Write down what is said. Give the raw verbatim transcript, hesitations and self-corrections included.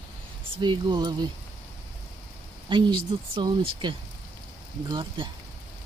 Свои головы. Они ждут солнышка гордо.